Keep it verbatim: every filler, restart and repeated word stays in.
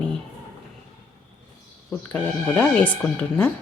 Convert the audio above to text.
Food కలర్ని కూడా వేసుకుంటున్నా.